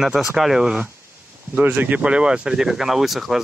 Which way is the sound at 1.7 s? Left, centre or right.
Right.